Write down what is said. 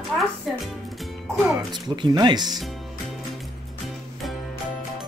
Awesome. Cool. Wow, it's looking nice.